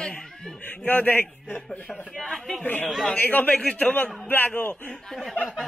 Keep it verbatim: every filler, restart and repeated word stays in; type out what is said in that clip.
Ikaw, Dek. Ikaw may gusto mag-vlog, oh.